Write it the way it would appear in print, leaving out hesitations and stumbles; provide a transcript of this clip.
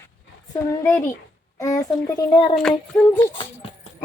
സുന്ദരി. സുന്ദരിന്റെ പറഞ്ഞ.